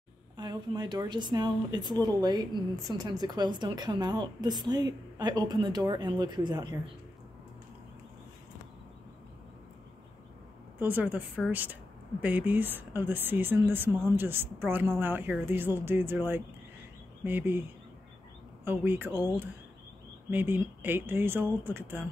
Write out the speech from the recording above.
I opened my door just now. It's a little late, and sometimes the quails don't come out this late. I open the door and look who's out here. Those are the first babies of the season. This mom just brought them all out here. These little dudes are like maybe a week old, maybe 8 days old. Look at them.